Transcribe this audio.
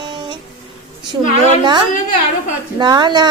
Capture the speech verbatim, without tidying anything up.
শুনলো না। আরো। না না।